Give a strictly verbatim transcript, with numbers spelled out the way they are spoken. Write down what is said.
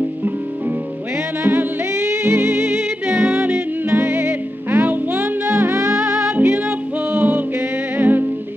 When I lay down at night, I wonder how can a poor girl sleep.